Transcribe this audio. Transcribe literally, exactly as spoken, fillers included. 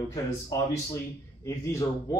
Because obviously if these are